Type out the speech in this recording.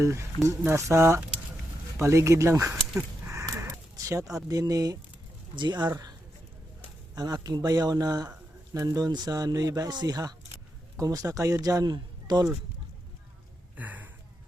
Nasa paligid lang. Shout out din ni GR, ang aking bayaw na nandun sa Nueva Ecija. Kumusta kayo dyan, tol?